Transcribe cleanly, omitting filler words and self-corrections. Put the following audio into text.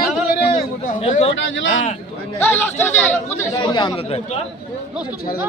হ্যাঁ।